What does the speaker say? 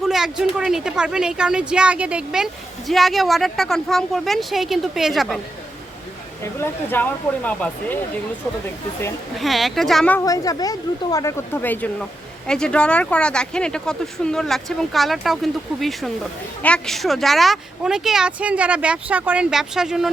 একজন করে নিতে পারবেন, এই কারণে যে আগে দেখবেন, যে আগে অর্ডারটা কনফার্ম করবেন, সেই কিন্তু পেয়ে যাবেন। এগুলো একটা জামার পরিমাপ আছে, যেগুলো ছোট দেখতেছেন। হ্যাঁ, একটা জামা হয়ে যাবে, দ্রুত অর্ডার করতে হবে এই জন্য। এই যে ডলার করা দেখেন, এটা কত সুন্দর লাগছে এবং কালারটাও কিন্তু খুবই সুন্দর। 100 যারা অনেকে আছেন যারা ব্যবসা করেন, ব্যবসার জন্য।